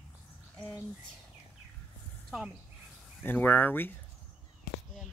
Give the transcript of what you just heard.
And Tommy. And where are we?